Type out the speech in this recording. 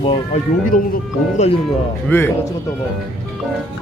막 아, 욕이 너무 너무 달리는 거야. 왜? 찍었다가 막.